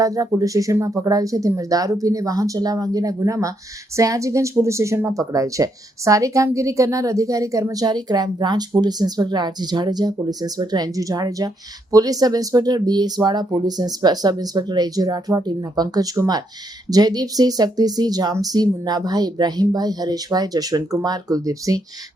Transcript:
Dadra police સ્ટેશનમાં પકડાયેલ છે, તેમજ દારૂ પીને વાહન ચલાવવા અંગેના ગુનામાં સયાજીગંજ પોલીસ સ્ટેશનમાં પકડાયેલ છે. સારી કામગીરી કરનાર અધિકારી કર્મચારી: Crime branch police inspector RG Jadeja, police inspector NG Jadeja, police sub inspector BS Vala, police sub inspector AJ Rathwa, ટીમના પંકજકુમાર, જયદીપસિંહ, શક્તિસિંહ, જામસિંહ, મુન્નાભાઈ, ઇબ્રાહીમભાઈ, હરેશભાઈ, જશવંતકુમાર, કુલદીપસિંહ.